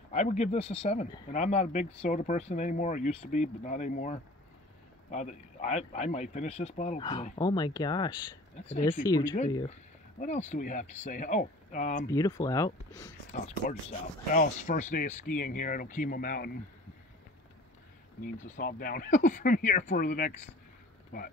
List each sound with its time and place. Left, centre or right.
0.1 s speech: left
12.1 s speech: centre
13.3 s speech: left
18.6 s speech: left